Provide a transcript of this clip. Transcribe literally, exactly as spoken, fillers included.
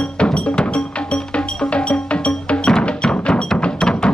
(no speech)